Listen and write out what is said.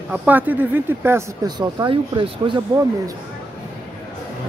A partir de 20 peças, pessoal, tá aí o preço, coisa boa mesmo.